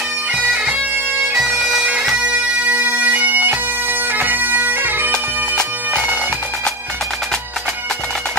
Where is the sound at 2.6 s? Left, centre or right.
Right.